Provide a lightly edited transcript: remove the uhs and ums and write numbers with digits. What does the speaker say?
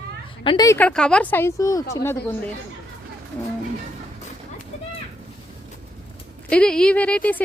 అంటే ఇక్కడ cover size చిన్నది ఉంది. ఇది ఈ వెరైటీస్.